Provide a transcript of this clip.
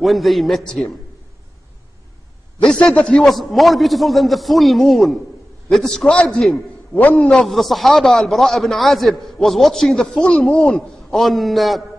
When they met him. They said that he was more beautiful than the full moon. They described him. One of the Sahaba, Al-Bara ibn Azib, was watching the full moon on